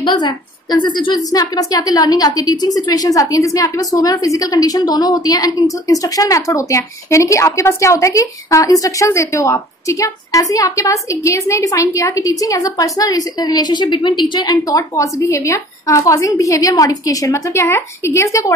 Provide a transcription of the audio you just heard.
हैं कंसिस्ट जो जिसमें आपके पास क्या आती है, लर्निंग आती है, टीचिंग सिचुएशंस आती हैं जिसमें आपके पास ह्यूमन और फिजिकल कंडीशन दोनों होती हैं and instruction method होते हैं, यानी कि आपके पास क्या होता है कि इंस्ट्रक्शंस देते हो आप, ठीक है। ऐसे ही आपके पास एक गेज ने डिफाइन किया कि teaching as a personal relationship between teacher and taught causing behaviour modification। मतलब क्या है कि गेज के।